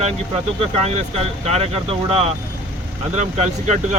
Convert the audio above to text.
ప్రతి ఒక్క కాంగ్రెస్ కార్యకర్త కూడా అందరం కలిసికట్టుగా.